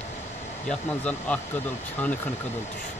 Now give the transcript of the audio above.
یَتھ منٛز زَن اکھ کٔدل چھانہٕ کھنٛڈ کٔدل تہِ چھُ۔